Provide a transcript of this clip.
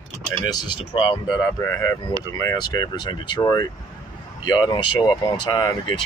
And this is the problem that I've been having with the landscapers in Detroit. Y'all don't show up on time to get